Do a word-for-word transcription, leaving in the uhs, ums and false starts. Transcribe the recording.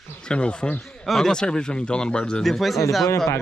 Você é meu fã? Paga uma cerveja pra mim então lá no bar do Zezé. Depois vocês depois paga.